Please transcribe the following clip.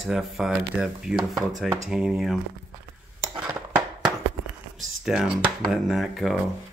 To that 5 depth beautiful titanium stem, letting that go.